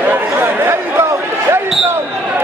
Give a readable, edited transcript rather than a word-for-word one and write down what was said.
There you go. There you go.